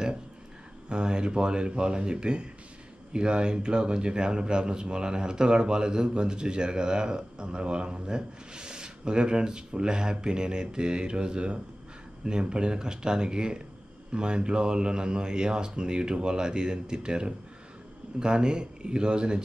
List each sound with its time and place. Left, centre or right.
0.8 s speech: right